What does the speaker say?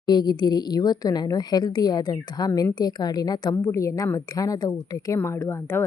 ಹೇಗಿದ್ದೀರಿ? ಇವತ್ತು ನಾನು ಹೆಲ್ದಿಯಾದಂತಹ ಮೆಂತ್ಯ ಕಾಳಿನ ತಂಬುಳಿಯನ್ನು ಮಧ್ಯಾಹ್ನದ ಊಟಕ್ಕೆ ಮಾಡುವ ಅಂತ.